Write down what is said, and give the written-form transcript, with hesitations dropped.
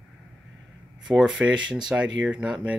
4 fish inside here, not many.